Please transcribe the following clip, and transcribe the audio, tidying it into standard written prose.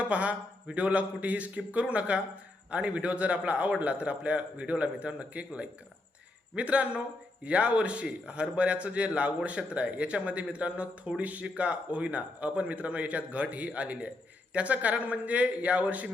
पहा, व्हिडिओला कुठेही स्किप करू नका आणि व्हिडिओ जर आपला आवडला तर आपल्या व्हिडिओला मित्रांनो नक्की एक लाईक करा. मित्रांनो, यावर्षी हरभऱ्याचं जे लागवड क्षेत्र आहे याच्यामध्ये मित्रांनो थोडीशी का होईना आपण मित्रांनो याच्यात घट ही आलेली आहे. त्याचं कारण म्हणजे यावर्षी.